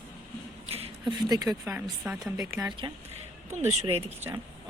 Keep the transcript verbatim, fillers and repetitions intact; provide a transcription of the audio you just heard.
Hafif de kök vermiş zaten beklerken. Bunu da şuraya dikeceğim.